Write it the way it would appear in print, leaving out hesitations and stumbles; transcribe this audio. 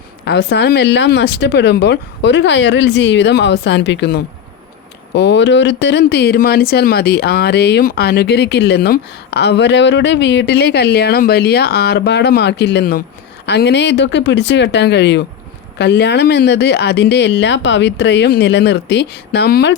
അവസാനം എല്ലാം നഷ്ടപ്പെടുമ്പോൾ ഒരു കയറിൽ ജീവിതം അവസാനിപ്പിക്കുന്നു. ഓരോരുത്തരും തീരുമാനിച്ചാൽ മതി, ആരെയും അനുകരിക്കില്ലെന്നും അവരവരുടെ വീട്ടിലെ കല്യാണം വലിയ ആർഭാടമാക്കില്ലെന്നും. അങ്ങനെ ഇതൊക്കെ പിടിച്ചു കെട്ടാൻ കഴിയൂ. കല്യാണം എന്നത് അതിന്റെ എല്ലാ പവിത്രയും നിലനിർത്തി നമ്മൾ.